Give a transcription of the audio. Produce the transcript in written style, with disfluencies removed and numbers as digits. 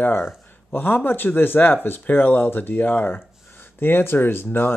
Well, how much of this F is parallel to dr? The answer is none.